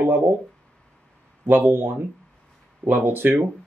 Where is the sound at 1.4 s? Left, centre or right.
Right.